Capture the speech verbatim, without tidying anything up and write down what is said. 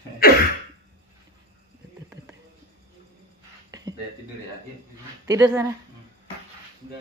Udah tidur ya. Tidur sana. Hmm.